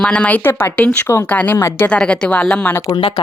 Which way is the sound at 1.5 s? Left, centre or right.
Left.